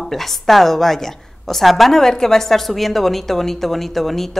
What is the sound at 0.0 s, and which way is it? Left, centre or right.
A woman's voice, centre.